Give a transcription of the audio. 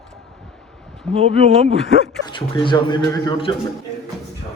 Ne yapıyor lan bu? Çok heyecanlıyım, evi göreceğim ben.